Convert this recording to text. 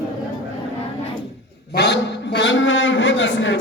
बालविवाह होत असले.